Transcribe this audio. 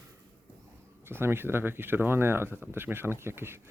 Czasami się trafia jakiś czerwony, ale to tam też mieszanki jakieś.